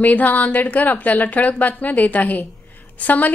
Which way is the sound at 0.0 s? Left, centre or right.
Left.